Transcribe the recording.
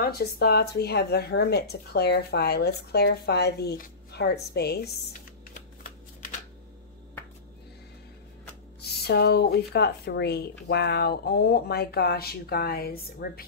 Conscious thoughts, we have the Hermit to clarify. Let's clarify the heart space. So we've got three. Wow. Oh my gosh, you guys.